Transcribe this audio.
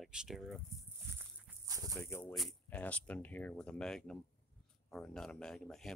Xterra. Got a big 08 Aspen here with a Magnum, or not a Magnum, a